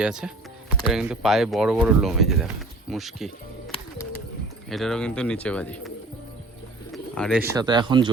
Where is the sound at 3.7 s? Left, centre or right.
Centre.